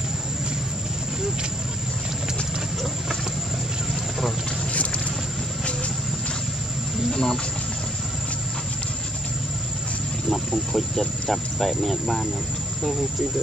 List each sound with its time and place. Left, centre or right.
7.1 s a sound: left
10.7 s speech: centre
11.5 s speech: centre